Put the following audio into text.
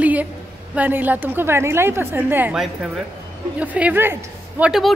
लिए वनीला, तुमको वनीला ही पसंद है? My favourite. Your favourite? What about?